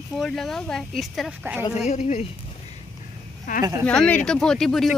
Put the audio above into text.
Board लगा हुआ है इस तरफ का। सही हो रही मेरी। हाँ, मेरी तो बहुत ही बुरी।